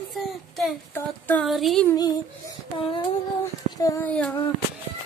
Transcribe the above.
Tatarimi.